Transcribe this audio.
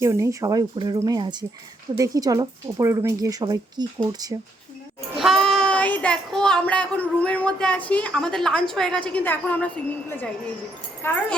কেউ নেই, সবাই উপরের রুমে আছে। তো দেখি চলো উপরের রুমে গিয়ে সবাই কি করছে। হাই, দেখো আমরা এখন রুমের মধ্যে আছি। আমাদের লাঞ্চ হয়ে গেছে, কিন্তু এখন আমরা সুইমিং পুলে যাইনি, এই যে কারণ।